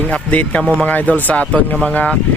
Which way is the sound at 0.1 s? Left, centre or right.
Centre.